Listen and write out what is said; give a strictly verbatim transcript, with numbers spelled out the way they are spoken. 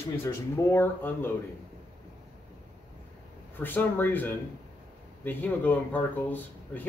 Means there's more unloading. For some reason, the hemoglobin particles, or the